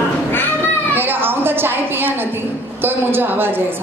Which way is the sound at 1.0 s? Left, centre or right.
Right.